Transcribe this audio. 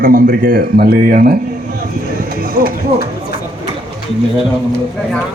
മന്ത്രിക്ക് നല്ലരിയാണ്. നിവേദനം നമ്മൾ.